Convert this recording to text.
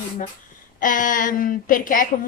Perché comunque.